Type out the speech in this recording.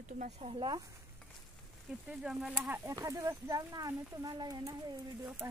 तुम्हाला किती जंगल हा. एखाद दिवस जाऊ ना आम्ही तुम्हाला येणार हे व्हिडिओ.